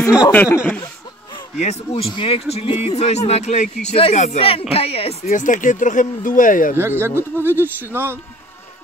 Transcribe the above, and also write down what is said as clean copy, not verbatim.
Jest uśmiech, czyli coś z naklejki się Coś zgadza. Zenka jest. Jest takie trochę mdłe jakby. Jakby to powiedzieć, no.